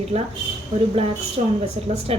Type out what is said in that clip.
ഒരു black stone വെച്ചിട്ടുള്ള stud.